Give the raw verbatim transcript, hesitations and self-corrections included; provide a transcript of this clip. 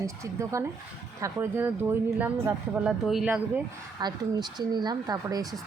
মিষ্টির দোকানে ঠাকুরের জন্য দই নিলাম, রাত্রেবেলা দই লাগবে, আর একটু মিষ্টি নিলাম। তারপরে এসে।